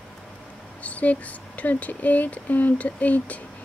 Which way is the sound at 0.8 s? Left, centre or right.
Left.